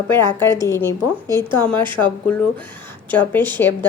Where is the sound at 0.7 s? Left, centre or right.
Centre.